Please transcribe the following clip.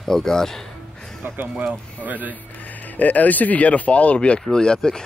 Oh God. It's not gone well already. At least if you get a fall, it'll be really epic.